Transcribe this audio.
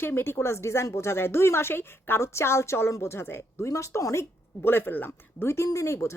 Meticulous design বোঝা যায়, 2 মাসেই কারো চাল চলন বোঝা যায়। 2 মাস তো অনেক বলে ফেললাম, 2-3 দিনেই বোঝা।